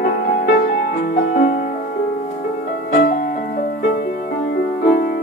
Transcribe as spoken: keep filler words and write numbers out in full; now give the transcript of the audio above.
(no speech)